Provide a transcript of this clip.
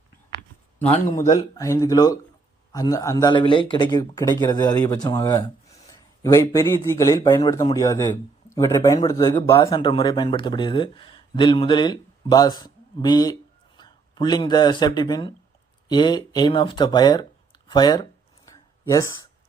4 முதல் 5 கிலோ அந்த அளவிலே கிடைக்கிறது அதிகபட்சமாக. இவை பெரிய தீக்களில் பயன்படுத்த முடியாது. இவற்றை பயன்படுத்துவதற்கு பாஸ் என்ற முறை பயன்படுத்தப்படுகிறது. இதில் முதலில் pass, B pulling the safety pin, A aim of the fire, S.